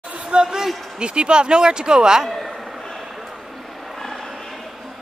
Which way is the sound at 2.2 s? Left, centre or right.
Centre.